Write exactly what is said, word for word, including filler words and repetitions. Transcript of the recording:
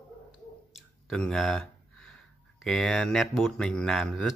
Từng uh, cái nét bút mình làm rất.